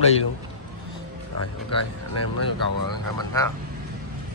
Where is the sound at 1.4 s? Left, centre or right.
Left.